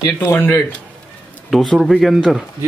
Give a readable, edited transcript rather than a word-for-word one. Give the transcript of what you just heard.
ये 200। 200 रुपये के अंदर। जी।